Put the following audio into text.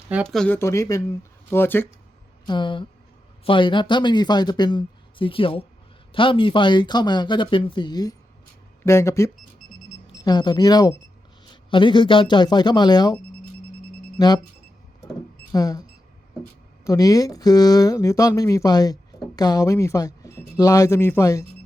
นะครับก็คือตัวนี้เป็นตัวเช็ค ไฟนะครับ ถ้าไม่มีไฟจะเป็นสีเขียว ถ้ามีไฟเข้ามาก็จะเป็นสี แดงกระพริบ แบบนี้นะครับผม อันนี้คือการจ่ายไฟเข้ามาแล้ว นะครับ ตัวนี้คือ neutral ไม่มีไฟกาวไม่มีไฟ ลายจะมีไฟ